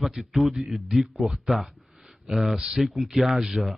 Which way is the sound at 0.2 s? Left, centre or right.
Centre.